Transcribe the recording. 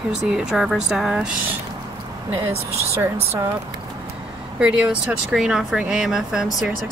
Here's the driver's dash, and it is push to start and stop. Radio is touchscreen, offering AM, FM, Sirius.